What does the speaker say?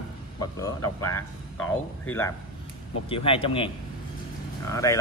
Bật lửa độc lạ cổ Hy Lạp, 1.200.000. Ở đây.